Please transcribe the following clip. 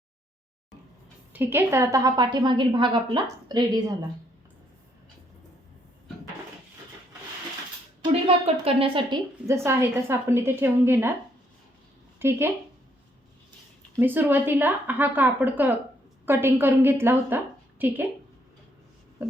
ठीक आहे, तर आता हा पाठीमागील भाग आपला रेडी झाला. पुढील भाग कट करण्यासाठी जसं आहे तसं आपण इथे ठेवून घेणार. ठीक आहे, मी सुरुवातीला हा कापड कटिंग करून घेतला होता. ठीक आहे.